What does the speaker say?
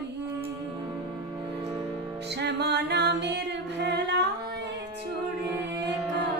শ্যামা নামের ভেলায় চড়ে।